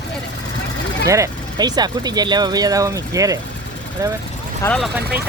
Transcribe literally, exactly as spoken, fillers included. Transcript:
ઘેરે. પૈસા ખૂટી ગયા એટલે હવે ભૈયા અમે ઘેરે, બરાબર. હાલો લોકોને પૈસા.